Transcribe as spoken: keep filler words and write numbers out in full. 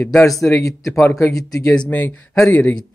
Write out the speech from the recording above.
Derslere gitti, parka gitti, gezmeye, her yere gitti.